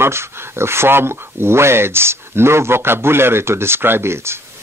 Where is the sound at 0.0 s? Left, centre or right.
Right.